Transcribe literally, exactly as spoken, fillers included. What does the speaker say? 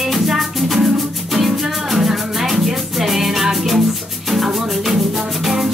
Things I can do to feel good and make you stay. And I guess I wanna live in love and.